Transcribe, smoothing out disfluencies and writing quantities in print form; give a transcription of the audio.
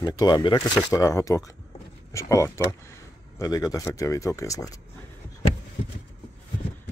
Még további rekeszek találhatók, és alatta pedig a defektjavító készlet.